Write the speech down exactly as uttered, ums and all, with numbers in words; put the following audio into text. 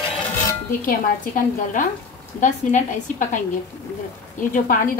देखिए हमारा चिकन गल रहा, दस मिनट ऐसी पकाएंगे। ये जो पानी।